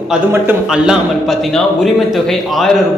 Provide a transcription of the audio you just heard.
அது மட்டும் அல்லாமல் பார்த்தீங்கன்னா உரிமை தொகை 1000 ரூபாய்.